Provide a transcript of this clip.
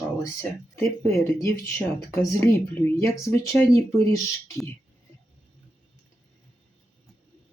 Тепер, дівчатка, зліплюю, як звичайні пиріжки.